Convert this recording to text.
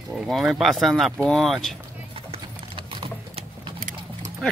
O povão vem passando na ponte.